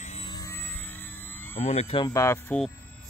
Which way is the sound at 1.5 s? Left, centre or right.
Left.